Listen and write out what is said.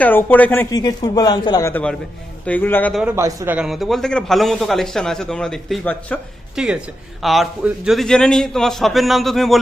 আর ওপরে এখানে cricket football আনছে লাগাতে পারবে। তো এগুলো লাগাতে পারবে 2200 টাকার মধ্যে। বলতে গেলে ভালো মতো কালেকশন আছে, তোমরা দেখতেই পাচ্ছ, ঠিক আছে। আর যদি জেনে নিই তোমার শপের নাম তো তুমি বললে।